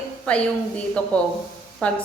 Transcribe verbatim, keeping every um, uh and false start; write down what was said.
Pa yung dito ko. Pag